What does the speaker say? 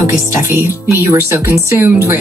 Focus, Steffi. You were so consumed with.